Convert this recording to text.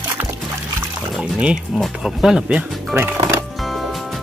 Kalau ini motor balap ya, keren.